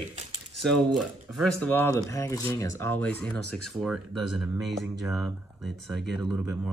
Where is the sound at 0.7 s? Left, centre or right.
Centre.